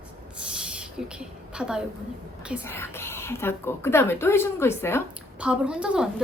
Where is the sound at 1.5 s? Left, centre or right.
Centre.